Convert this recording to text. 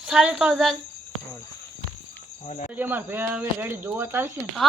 સાલે તો હજાર. મારે ભાઈ હવે રેડી જોવા ચાલશે ને? હા.